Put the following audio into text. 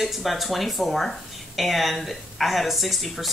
By 24, and I had a 60%